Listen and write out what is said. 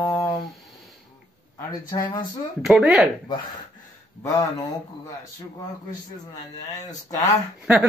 あれちゃいます？どれやねん。バーの奥が宿泊施設なんじゃないですか？